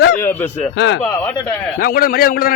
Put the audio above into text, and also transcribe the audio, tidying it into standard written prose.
பேசு. நான் உங்களோட மரியாதை உங்களை.